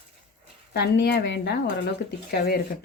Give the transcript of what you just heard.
தண்ணியாக வேண்டாம், ஓரளவுக்கு திக்காகவே இருக்கட்டும்.